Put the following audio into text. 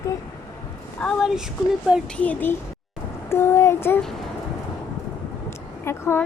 আবার স্কুলে পাঠিয়ে দিই। তো এই যে এখন।